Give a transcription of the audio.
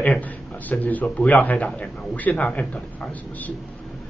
M 啊，甚至说不要太大的 m 啊，无限大的 m 到底发生什么事？